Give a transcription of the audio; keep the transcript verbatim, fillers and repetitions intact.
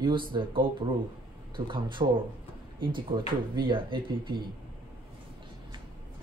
Use the GoBlue to control Integral two via A P P.